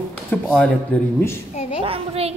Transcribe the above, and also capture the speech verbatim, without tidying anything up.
Tıp aletleriymiş. Evet. Ben buraya.